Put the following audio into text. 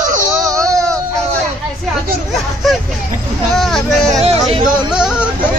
अरे हम दोनों।